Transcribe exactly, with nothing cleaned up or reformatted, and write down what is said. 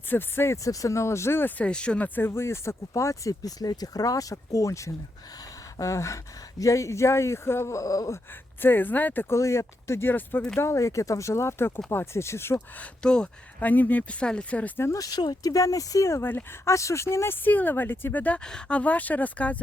Це все, і це все наложилося, і що на цей виїзд з окупації після цих рашок кончених. Е, Я, я їх, е, в- це, знаєте, коли я тоді розповідала, як я там жила в той окупації, чи що, то вони мені писали, це русня: "Ну що, тебя насиловали? А що ж, не насиловали тебя, да? А ваши рассказывают".